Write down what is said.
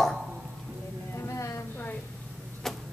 Amen. Right.